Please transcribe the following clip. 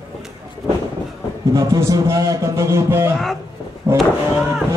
एक बार फिर से उठाया कंधों के ऊपर और।